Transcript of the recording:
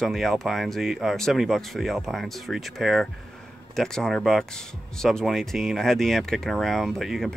On the Alpines, or 70 bucks for the Alpines for each pair. Deck's 100 bucks, subs 118. I had the amp kicking around, but you can